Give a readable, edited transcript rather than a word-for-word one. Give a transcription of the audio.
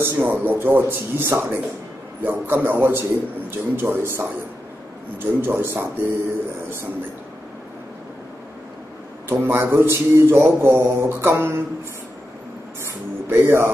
先我落咗個止殺令，由今日開始唔准再殺人，唔准再殺啲生命。同埋佢賜咗個金符俾啊。